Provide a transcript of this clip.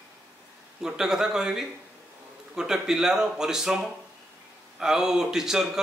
ଗୋଟେ କଥା କହିବି, ଗୋଟେ ପିଲାର ପରିଶ୍ରମ ଆଉ ଟିଚରଙ୍କର।